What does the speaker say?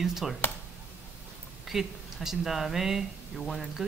Install quit 하신 다음에 요거는.